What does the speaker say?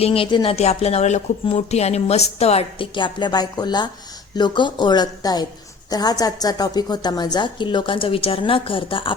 येते ना, ती आपल्या नवऱ्याला खूप मोठी आणि मस्त वाटते की आपल्या बायकोला लोक ओळखतायत. तर हाच आजचा टॉपिक होता माझा, की लोकांचा विचार न करता.